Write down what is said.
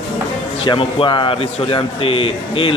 Siamo qua al ristorante El.